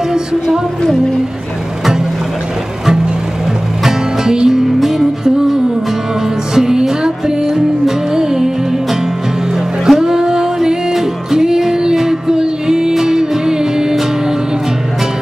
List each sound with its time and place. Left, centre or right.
0.1 s a sound: centre
3.8 s music: centre
9.8 s music: centre